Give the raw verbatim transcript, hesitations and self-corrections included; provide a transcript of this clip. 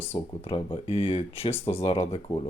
Соку треба. І чисто заради кольору.